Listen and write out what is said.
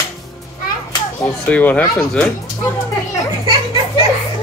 We'll see what happens, eh?